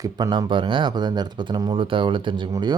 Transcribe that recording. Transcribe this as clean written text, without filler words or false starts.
Skip பண்ணாமல் பாருங்கள். அப்போ தான் இந்த இடத்த பற்றின முழு தகவலை தெரிஞ்சுக்க முடியும்.